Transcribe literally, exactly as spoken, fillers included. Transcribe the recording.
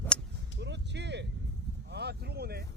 그렇지. 아, 들어오네.